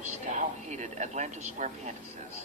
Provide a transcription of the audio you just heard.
To how hated Atlantis SquarePantis is.